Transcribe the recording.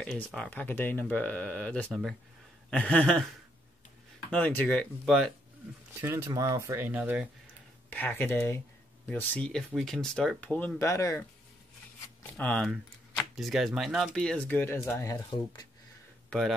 Is our Packaday number, this number. Nothing too great, but tune in tomorrow for another Packaday. We'll see if we can start pulling better. These guys might not be as good as I had hoped, but